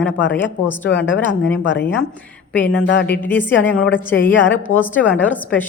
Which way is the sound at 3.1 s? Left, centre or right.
Centre.